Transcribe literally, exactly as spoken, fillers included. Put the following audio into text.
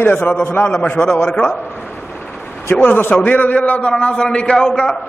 علیه الصلاة والسلام له مشوره ورکړه چې اوس د سودې رضی الله تعالی عنها سره نکاح وکړه.